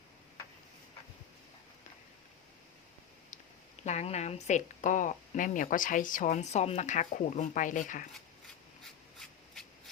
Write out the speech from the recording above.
ล้างน้ำเสร็จก็แม่เหมียวก็ใช้ช้อนส้อมนะคะ ขูดลงไปเลยค่ะ